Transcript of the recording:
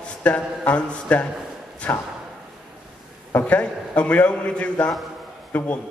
Step and step, tap. Okay? And we only do that the once.